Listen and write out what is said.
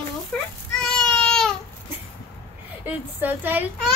It's sometimes.